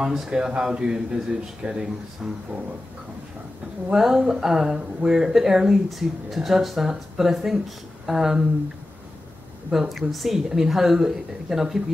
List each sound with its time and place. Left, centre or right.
0.0 s speech: centre
3.9 s speech: centre
9.7 s speech: centre